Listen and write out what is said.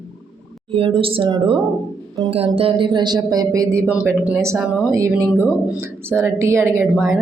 ఏడుస్తున్నాడు. ఇంకా అంతే అండి, ఫ్రెష్ అప్ అయిపోయి దీపం పెట్టుకునేసాను ఈవినింగ్. సరే టీ అడిగాడు మా ఆయన.